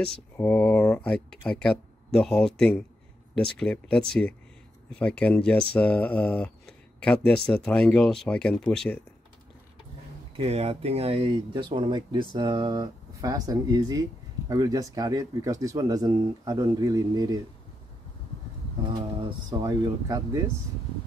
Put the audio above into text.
Or I cut the whole thing, this clip. Let's see if I can just cut this triangle so I can push it. Okay, I think I just want to make this fast and easy. I will just cut it because this one doesn't, I don't really need it. So I will cut this.